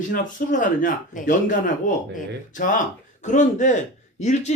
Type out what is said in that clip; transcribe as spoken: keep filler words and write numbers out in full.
공신합 수를 하느냐 네. 연간하고 네. 자, 그런데 일지.